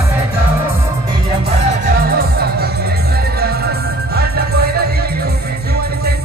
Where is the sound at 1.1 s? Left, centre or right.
Centre.